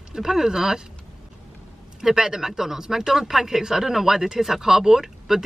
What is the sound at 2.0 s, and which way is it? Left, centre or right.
Speech, centre.